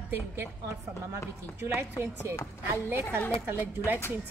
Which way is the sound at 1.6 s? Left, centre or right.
Right.